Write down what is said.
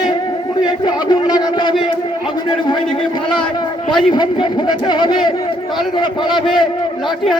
কোনো একটু আগুন লাগাতে হবে, আগুনের ভয় দেখে পালায়, বাজি ফটকা ফোটাতে হবে, তাহলে তারা পালাবে। লাঠি।